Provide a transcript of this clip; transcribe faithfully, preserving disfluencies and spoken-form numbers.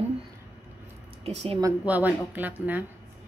Kasi magwa one o'clock na.